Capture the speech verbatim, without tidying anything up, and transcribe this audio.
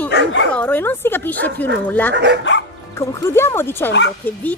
In coro e non si capisce più nulla. Concludiamo dicendo che vi